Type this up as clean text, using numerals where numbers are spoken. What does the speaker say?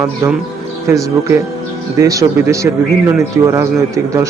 মাধ্যম ফেসবুকে দেশ ও বিদেশের বিভিন্ন নীতি ও রাজনৈতিক দল।